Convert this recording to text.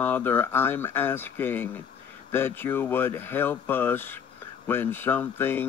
Father, I'm asking that you would help us when something